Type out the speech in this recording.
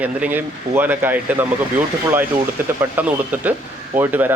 എന്തിനെങ്കിലും പോകാനൊക്കെ ആയിട്ട് നമുക്ക് ബ്യൂട്ടിഫുൾ ആയിട്ട് ഉടുത്തിട്ട് പെട്ടെന്ന് ഉടുത്തിട്ട് പോയിട്ട് വരാം.